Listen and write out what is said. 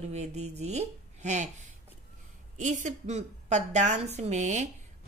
चतुर्वेदी जी हैं। इस पद्यांश में।